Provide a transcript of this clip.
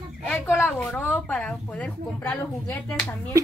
Él colaboró para poder comprar los juguetes también.